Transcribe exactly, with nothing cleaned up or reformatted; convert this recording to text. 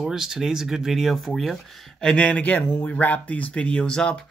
Today's a good video for you. And then again, when we wrap these videos up,